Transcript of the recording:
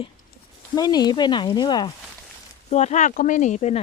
ไม่หนีไปไหนนี่หว่า ตัวทากก็ไม่หนีไปไหน